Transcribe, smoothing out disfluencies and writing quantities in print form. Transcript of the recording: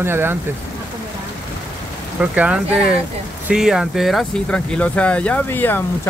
De antes. Porque antes, sí, antes era así, tranquilo. O sea, ya había mucha.